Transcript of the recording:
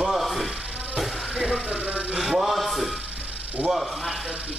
20. 20. У вас.